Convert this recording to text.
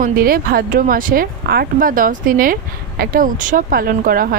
মন্দিরে ভাদ্র মাসের 8 বা 10 দিনের একটা উৎসব পালন করা হয়।